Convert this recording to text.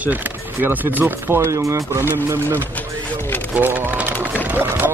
Shit. Digga, das wird so voll, Junge. Oder nimm, nimm, nimm. Boah.